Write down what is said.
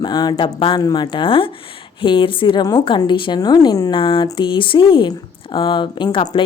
డబ్బా అనమాట. Hair serum condition నిన్న తీసి ఇంకా అప్లై.